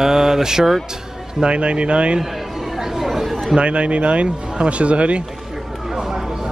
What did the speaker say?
The shirt, $9.99. $9.99. How much is the hoodie?